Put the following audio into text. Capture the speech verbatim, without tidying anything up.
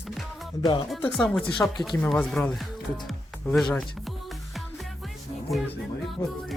Да, от так само ці шапки, які ми вас брали, тут лежать. От.